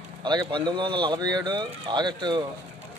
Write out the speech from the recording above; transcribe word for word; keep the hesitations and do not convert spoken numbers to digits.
అలాగే పంతొమ్మిది వందల నలభై ఏడు ఆగస్టు.